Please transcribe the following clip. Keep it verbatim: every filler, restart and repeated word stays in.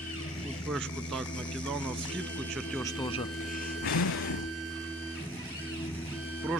УПшку так накидал навскидку, чертеж тоже.